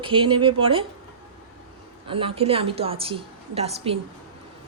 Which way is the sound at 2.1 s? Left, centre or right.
Centre.